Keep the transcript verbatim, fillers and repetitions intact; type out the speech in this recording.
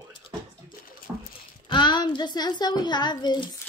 Um, the scents that we have is